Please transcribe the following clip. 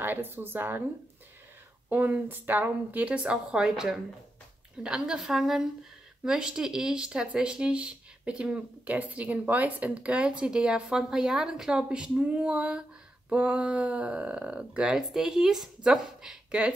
Beides so sagen. Und darum geht es auch heute. Und angefangen möchte ich tatsächlich mit dem gestrigen Boys and Girls Day, der ja vor ein paar Jahren, glaube ich, nur Girls Day hieß. So, Girls.